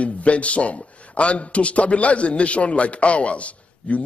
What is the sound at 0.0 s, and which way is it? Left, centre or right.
A man's voice, left.